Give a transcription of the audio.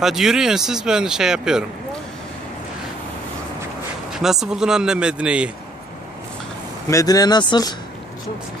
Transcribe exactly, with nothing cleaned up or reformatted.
Hadi yürüyün siz, ben şey yapıyorum. Nasıl buldun anne Medine'yi? Medine nasıl? Çok.